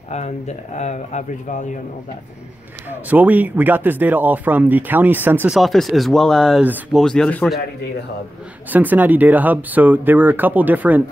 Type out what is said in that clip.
And average value and all that. So what we got this data all from the county census office, as well as, what was the other source? Cincinnati Data Hub. Cincinnati Data Hub. So there were a couple different